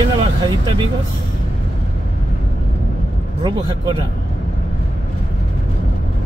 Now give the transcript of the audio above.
En la bajadita, amigos. Rumbo Jacona.